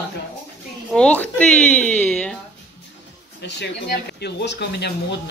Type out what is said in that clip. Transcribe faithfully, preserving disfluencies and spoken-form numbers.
Ух ты! Еще и ложка у меня модная.